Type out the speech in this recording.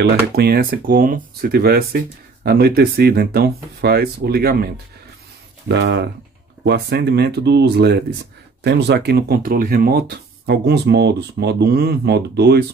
Ela reconhece como se tivesse anoitecido, então faz o ligamento, o acendimento dos LEDs. Temos aqui no controle remoto alguns modos: modo 1, modo 2,